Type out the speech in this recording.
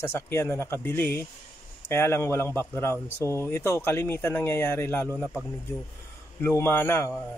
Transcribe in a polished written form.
Sasakyan na nakabili, kaya lang walang background. So ito kalimitan nangyayari lalo na pag medyo luma na.